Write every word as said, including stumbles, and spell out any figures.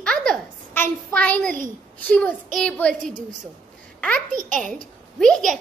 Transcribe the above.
others. And finally, she was able to do so. At the end, we get